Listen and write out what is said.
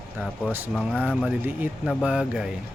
Tapos mga maliliit na bagay.